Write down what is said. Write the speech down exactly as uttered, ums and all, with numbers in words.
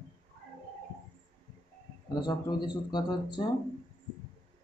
তাহলে চক্রবৃদ্ধি সুদ কত হচ্ছে?